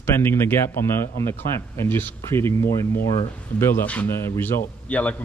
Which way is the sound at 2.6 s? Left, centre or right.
Left.